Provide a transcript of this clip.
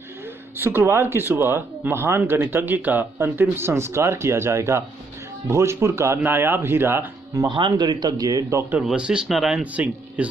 शुक्रवार की सुबह महान गणितज्ञ का अंतिम संस्कार किया जाएगा। भोजपुर का नायाब हीरा महान गणितज्ञ डॉक्टर वशिष्ठ नारायण सिंह इस।